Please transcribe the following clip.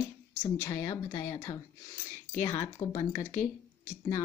समझाया बताया था कि हाथ को बंद करके जितना।